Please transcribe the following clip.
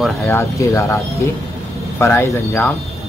और हयात के इदारात के फ़राइज़ अंजाम।